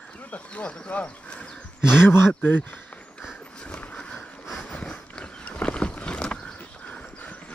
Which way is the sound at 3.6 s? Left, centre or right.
Left.